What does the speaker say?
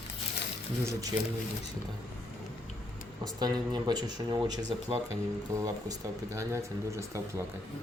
Дуже чемний був завжди. Останні дні бачу, що у нього очі заплакані, він коли лапку став підганяти, він дуже став плакати.